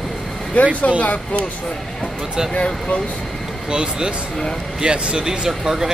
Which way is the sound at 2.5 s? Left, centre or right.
Left.